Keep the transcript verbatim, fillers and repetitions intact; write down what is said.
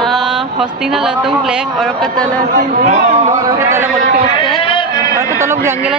Hosting na latong flag oro katala sin oro katala ngoluk stage oro katala gangela.